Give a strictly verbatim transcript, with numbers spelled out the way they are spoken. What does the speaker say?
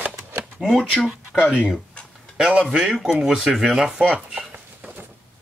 Muito carinho. Ela veio, como você vê na foto,